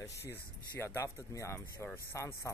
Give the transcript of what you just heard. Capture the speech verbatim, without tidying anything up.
She's, she adopted me. I'm her son.